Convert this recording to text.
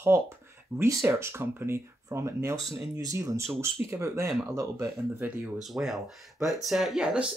Hop Research Company from Nelson in New Zealand. So we'll speak about them a little bit in the video as well. But yeah, this